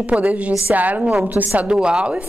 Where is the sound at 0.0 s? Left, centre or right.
Right.